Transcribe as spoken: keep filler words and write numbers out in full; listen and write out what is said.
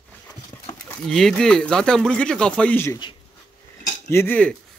yedi. Zaten bunu görünce kafayı yiyecek. yedi.